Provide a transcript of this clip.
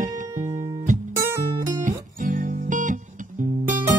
(no speech)